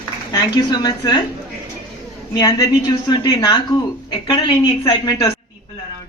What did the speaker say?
Thank you so much, sir. మీ అందరినీ చూస్తుంటే నాకు ఎక్కడ లేని excitement people around.